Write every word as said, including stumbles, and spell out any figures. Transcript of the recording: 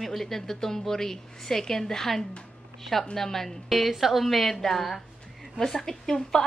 Ulit ng Dotonbori. Second hand shop naman. Eh, sa Umeda, masakit yung paa.